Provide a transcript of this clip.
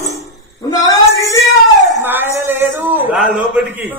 మా ఆయన లేడు. లోపలికి.